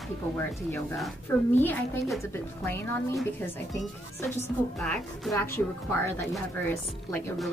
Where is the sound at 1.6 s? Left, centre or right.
Centre.